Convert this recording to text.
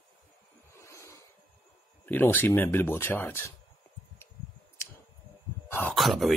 You don't see me on Billboard charts. Oh, collaborate.